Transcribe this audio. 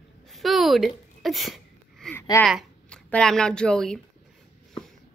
Food. But I'm not Joey.